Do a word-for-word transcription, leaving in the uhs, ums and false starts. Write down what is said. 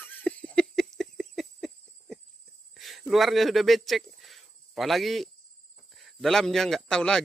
Luarnya sudah becek, apalagi dalamnya nggak tahu lagi.